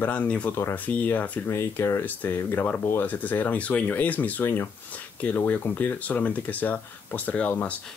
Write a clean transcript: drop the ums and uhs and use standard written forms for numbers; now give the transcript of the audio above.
Branding, fotografía, filmmaker, grabar bodas, etc. Era mi sueño, es mi sueño que lo voy a cumplir, solamente que se ha postergado más.